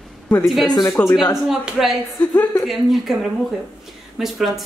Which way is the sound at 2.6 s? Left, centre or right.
Centre.